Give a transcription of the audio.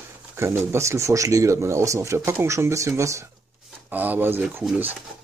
Keine Bastelvorschläge, da hat man ja außen auf der Packung schon ein bisschen was. Aber sehr cooles.